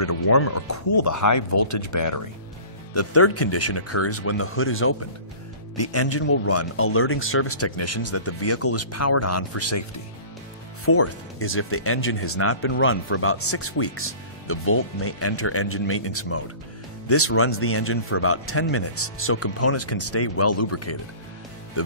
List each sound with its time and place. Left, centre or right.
0.0 s speech: left
2.9 s speech: left
10.9 s a man's voice: left
21.8 s music: left